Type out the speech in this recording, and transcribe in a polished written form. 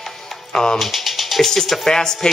It's just a fast-paced.